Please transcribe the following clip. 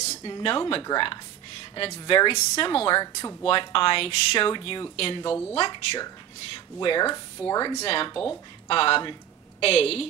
Nomograph. And it's very similar to what I showed you in the lecture, where, for example, A